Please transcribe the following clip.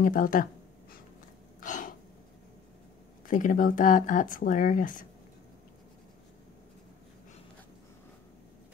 Thinking about that, that's hilarious.